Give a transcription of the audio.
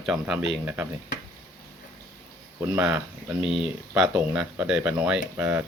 จ่อมทำเองนะครับนี่ ผลมามันมีปลาตงนะก็ได้ปลาน้อยปลา